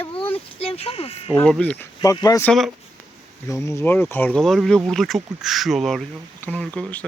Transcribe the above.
Bu onu kilitlemiş olmasın? Olabilir. Bak ben sana... Yalnız var ya, kargalar bile burada çok uçuşuyorlar ya. Bakın arkadaşlar.